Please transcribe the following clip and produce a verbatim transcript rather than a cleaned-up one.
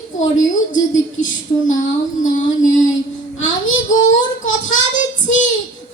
পরেও যদি কৃষ্ণ নাম না নেয়, আমি গৌর কথা দিচ্ছি।